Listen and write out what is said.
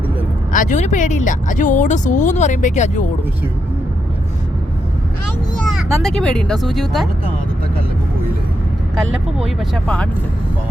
അജുവിന് പേടിയില്ല. അജു ഓടും. സൂ എന്ന് പറയുമ്പോഴേക്കും അജു ഓടും. നന്ദയ്ക്ക് പേടിയുണ്ടോ സൂചി കുത്താൻ? ആദ്യത്തെ കല്ലപ്പ് പോയില്ലേ? കല്ലപ്പ് പോയി, പക്ഷെ പാടുണ്ട്.